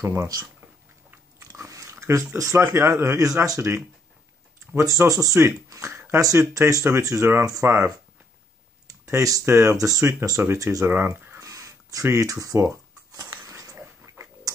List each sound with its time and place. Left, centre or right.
0.0 s speech: right
1.5 s a sound: right
2.6 s speech: right
5.9 s a sound: right
6.3 s speech: right
9.0 s speech: right
10.9 s speech: right
11.4 s a sound: right
13.7 s pig: right